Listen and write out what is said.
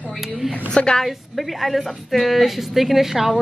So guys, baby Isla's upstairs. She's taking a shower.